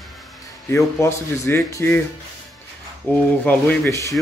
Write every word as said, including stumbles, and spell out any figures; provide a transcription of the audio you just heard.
E eu posso dizer que o valor investido